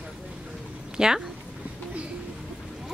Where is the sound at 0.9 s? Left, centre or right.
Centre.